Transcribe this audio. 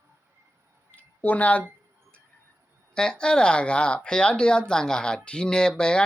အိုနာ အဲ့ဒါက ဘုရားတရားသံဃာဟာ ဒီနယ်ပယ်က